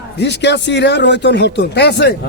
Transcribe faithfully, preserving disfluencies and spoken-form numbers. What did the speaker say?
রিস্কা সিরা রয়তন হরতন তাই আছে।